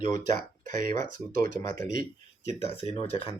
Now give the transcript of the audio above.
Yo ca devasūto ca mātali, cittaseno ca gandhabbo.